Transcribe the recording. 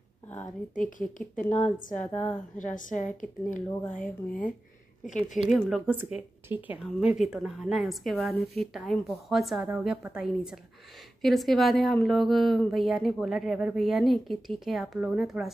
और देखिए कितना ज़्यादा रश है, कितने लोग आए हुए हैं, लेकिन फिर भी हम लोग घुस गए। ठीक है, हमें भी तो नहाना है। उसके बाद में फिर टाइम बहुत ज़्यादा हो गया, पता ही नहीं चला। फिर उसके बाद में हम लोग, भैया ने बोला, ड्राइवर भैया ने, कि ठीक है आप लोग ना थोड़ा।